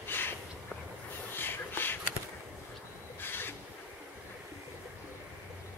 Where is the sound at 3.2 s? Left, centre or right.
Left.